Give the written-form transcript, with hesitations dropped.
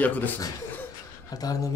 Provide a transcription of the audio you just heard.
悪ですね。誰の。